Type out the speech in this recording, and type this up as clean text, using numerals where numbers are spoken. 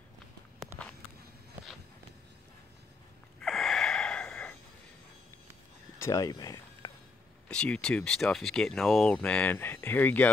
Tell you, man, this YouTube stuff is getting old, man. Here you go.